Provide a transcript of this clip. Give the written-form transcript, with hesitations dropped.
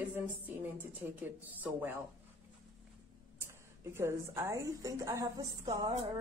Isn't seeming to take it so well because I think I have a scar.